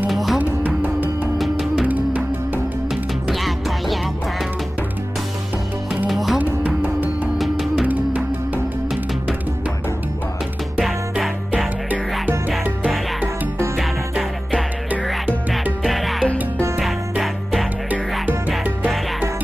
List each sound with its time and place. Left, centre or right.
0.1 s music: centre
0.4 s music: right
1.4 s music: centre
1.9 s music: right
2.9 s music: centre
6.0 s music: centre
6.3 s music: right
7.3 s music: centre
7.8 s music: right
10.8 s music: centre
12.4 s music: centre
15.8 s music: centre